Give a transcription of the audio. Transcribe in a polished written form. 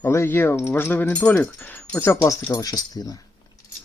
Але є важливий недолік — оця пластикова частина.